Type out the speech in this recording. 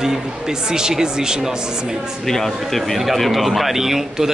Vive, persiste e resiste em nossas mentes. Obrigado por ter vindo. Obrigado por todo o carinho, toda